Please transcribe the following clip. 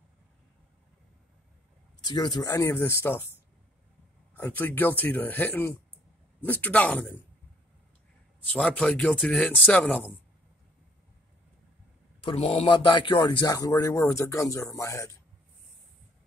To go through any of this stuff. I plead guilty to hitting Mr. Donovan. So I pled guilty to hitting 7 of them. Put them all in my backyard exactly where they were with their guns over my head.